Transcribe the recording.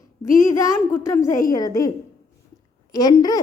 விதிதான் குற்றம் செய்கிறது என்று.